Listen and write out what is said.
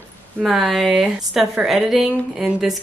My stuff for editing, and this